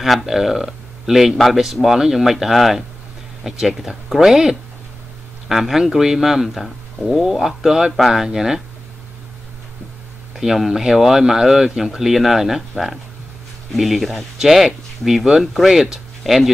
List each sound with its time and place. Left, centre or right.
0.0 s speech: centre
10.3 s speech: centre